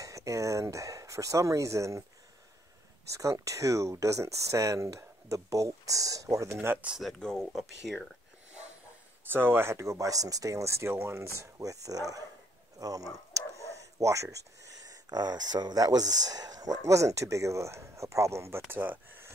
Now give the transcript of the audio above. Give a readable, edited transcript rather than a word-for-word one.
And for some reason, Skunk2 doesn't send the bolts or the nuts that go up here. So I had to go buy some stainless steel ones with washers. So that wasn't too big of a problem, but.